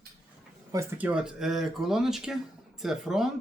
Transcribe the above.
Ось такі от колоночки. Це фронт.